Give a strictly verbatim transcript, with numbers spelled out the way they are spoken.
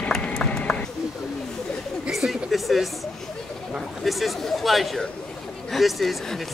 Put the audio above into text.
You see, this is, this is pleasure. This is an